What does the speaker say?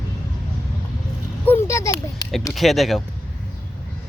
কোনটা দেখবে? একটু খেয়ে দেখাও।